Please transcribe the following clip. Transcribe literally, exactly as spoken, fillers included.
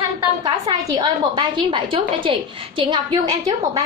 Thanh Tâm có size chị ơi, một ba chín bảy chốt cho chị. Chị Ngọc Dung em chốt một ba.